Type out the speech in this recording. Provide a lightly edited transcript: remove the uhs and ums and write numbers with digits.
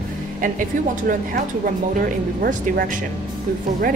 And if you want to learn how to run motor in reverse direction, we've already